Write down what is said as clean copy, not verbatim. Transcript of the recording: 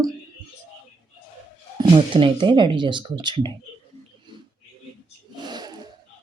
మూర్తిని అయితే రెడీ చేసుకోవచ్చండి.